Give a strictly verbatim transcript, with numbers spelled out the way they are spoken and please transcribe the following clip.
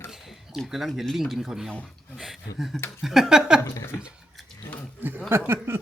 กูกำลังเห็นลิงกินข้าวเหนียว